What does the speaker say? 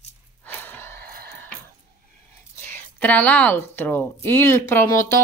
Tra l'altro il promotore.